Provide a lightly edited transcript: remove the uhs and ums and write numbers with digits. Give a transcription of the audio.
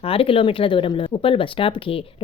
6 కిలోమీటర్ల దూరంలో ఉప్పల్ బస్ స్టాప్కి.